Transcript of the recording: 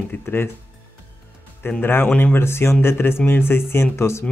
23. Tendrá una inversión de 3.600